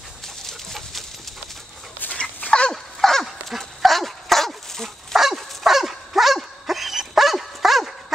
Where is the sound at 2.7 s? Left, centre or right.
Centre.